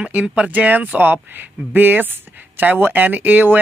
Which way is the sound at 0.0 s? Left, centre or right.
Right.